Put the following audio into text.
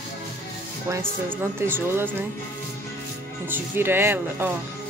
Com essas lantejoulas, né? A gente vira ela, ó.